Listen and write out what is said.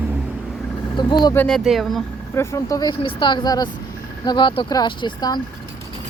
То було би не дивно. При фронтових містах зараз набагато кращий стан.